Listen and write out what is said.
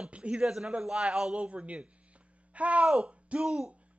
He does another lie all over again. How do?